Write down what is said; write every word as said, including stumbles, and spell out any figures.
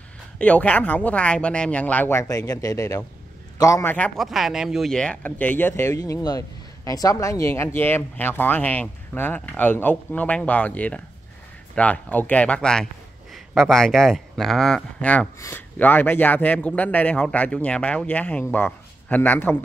Ví dụ khám không có thai bên em nhận lại hoàn tiền cho anh chị đầy đủ. Còn mà khám có thai anh em vui vẻ, anh chị giới thiệu với những người hàng xóm láng giềng, anh chị em họ hàng đó, ừ Út nó bán bò vậy đó. Rồi ok, bắt tay, bắt tay cái đó ha. Rồi bây giờ thì em cũng đến đây để hỗ trợ chủ nhà báo giá hàng bò, hình ảnh thông tin.